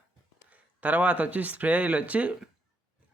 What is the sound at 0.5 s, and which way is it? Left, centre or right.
Speech, right.